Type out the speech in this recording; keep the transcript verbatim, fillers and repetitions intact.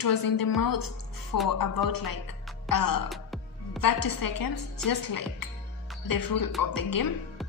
It was in the mouth for about like uh, thirty seconds, just like the rule of the game.